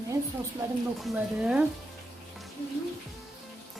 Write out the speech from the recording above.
Sosların dokuları.